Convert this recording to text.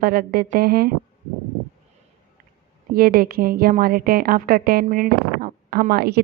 पर रख देते हैं। ये देखें, ये हमारे आफ्टर 10 मिनट्स हम ये।